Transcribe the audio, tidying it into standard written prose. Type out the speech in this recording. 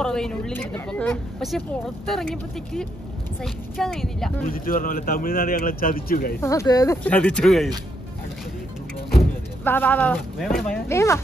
കുറവേനു ഉള്ളിലിരുന്നപ്പോ, പക്ഷെ പുറത്തിറങ്ങിയപ്പോഴത്തേക്ക് സഹിക്കാൻ കഴിയുന്നില്ല. വിളിച്ചിട്ട് പറഞ്ഞ പോലെ തമിഴ്നാട് ഞങ്ങളെ ചതിച്ചു ഗൈസ്, ചതിച്ചു ഗൈസ്. വാ വാ വാ വേഗം വാ.